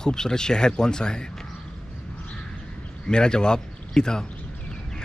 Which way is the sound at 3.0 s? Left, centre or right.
Centre.